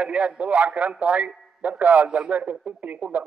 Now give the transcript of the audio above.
Aad iyo aad bay u cakiran tahay dadka galbeedka City ku dhaqan.